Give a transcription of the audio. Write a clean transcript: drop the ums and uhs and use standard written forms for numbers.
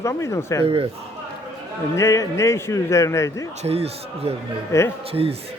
Mıydın sen? Evet. Ne işi üzerineydi? Çeyiz üzerineydi. E? Çeyiz.